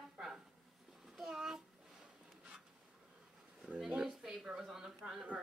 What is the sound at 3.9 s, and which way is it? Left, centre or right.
Speech, right.